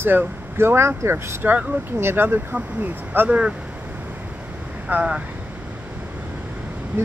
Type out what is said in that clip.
So go out there, start looking at other companies, other new